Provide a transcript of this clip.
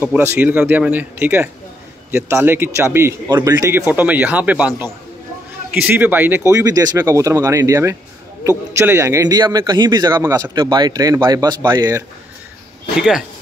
तो पूरा सील कर दिया मैंने, ठीक है। ये ताले की चाबी और बिल्टी की फ़ोटो मैं यहाँ पे बांधता हूँ। किसी भी भाई ने कोई भी देश में कबूतर मंगाने इंडिया में तो चले जाएंगे, इंडिया में कहीं भी जगह मंगा सकते हो, by train, by bus, by air, ठीक है।